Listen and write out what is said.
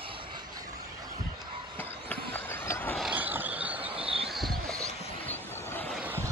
(no speech)